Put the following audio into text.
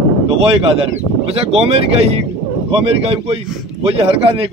तो वो एक आधार है। वैसे गोमेरी गाय ही, गोमेरी गाय कोई हरका नहीं।